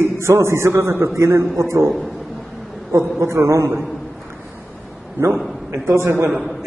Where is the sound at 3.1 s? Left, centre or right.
Right.